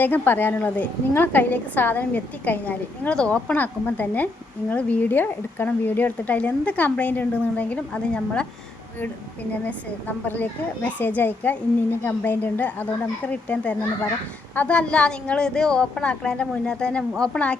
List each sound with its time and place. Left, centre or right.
0.0 s a woman's voice: left
10.2 s a woman's voice: left